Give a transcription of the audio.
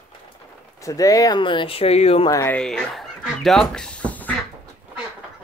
Today I'm going to show you my ducks.